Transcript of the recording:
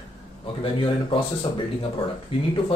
Okay, when you are in a process of building a product, we need to